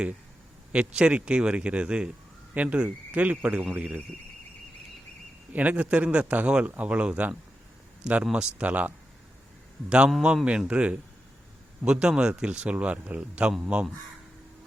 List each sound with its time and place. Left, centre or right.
0.7 s speech: centre
5.5 s speech: right
10.3 s a man's voice: centre